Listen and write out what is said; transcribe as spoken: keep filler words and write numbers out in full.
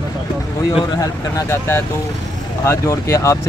कोई और हेल्प करना चाहता है तो हाथ जोड़ के आपसे।